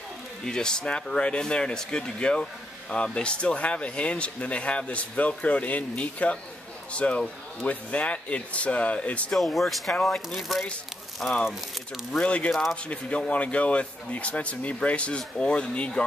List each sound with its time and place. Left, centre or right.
0.5 s a man's voice: centre
9.3 s speech: centre
11.2 s a man's voice: centre